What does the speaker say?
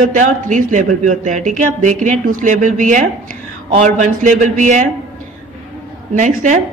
होता है और 3 सिलेबल भी होता है, ठीक है। आप देख रहे हैं 2 सिलेबल भी है और 1 सिलेबल भी है। नेक्स्ट है।